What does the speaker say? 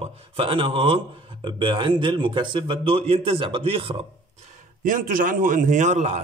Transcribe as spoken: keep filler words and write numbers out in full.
فأنا هون عندي المكثف بده ينتزع، بده يخرب، ينتج عنه انهيار العازل.